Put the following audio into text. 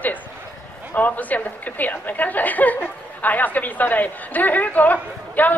Ja, får se om det är kuperat, men kanske. Nej, jag ska visa dig. Du Hugo, jag